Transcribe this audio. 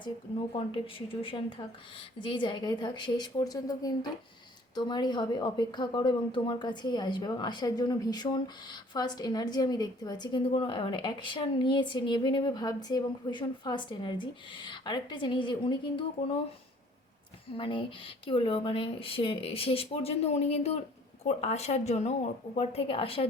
No contact situation থাক, যে জায়গায় থাক, শেষ পর্যন্ত কিন্তু তোমারই হবে। অপেক্ষা করো এবং তোমার কাছেই আসবে। এবং আসার জন্য ভীষণ ফাস্ট এনার্জি আমি দেখতে পাচ্ছি, কিন্তু কোনো মানে অ্যাকশান নিয়েছে, নেবে নেবে ভাবছে এবং ভীষণ ফাস্ট এনার্জি। আরেকটা জিনিস যে উনি কিন্তু কোনো মানে কী বলবো, মানে শেষ পর্যন্ত উনি কিন্তু আসার জন্য, ওপার থেকে আসার।